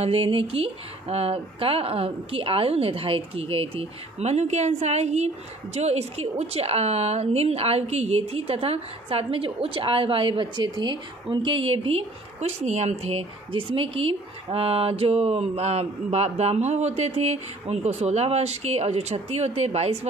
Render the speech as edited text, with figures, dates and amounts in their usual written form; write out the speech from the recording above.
लेने की आयु निर्धारित की गई थी। मनु के अनुसार ही जो इसकी उच्च निम्न आयु की ये थी तथा साथ में जो उच्च आयु वाले बच्चे थे उनके ये भी कुछ नियम थे, जिसमें कि जो ब्राह्मण होते थे उनको 16 वर्ष के और जो क्षत्रिय होते 22।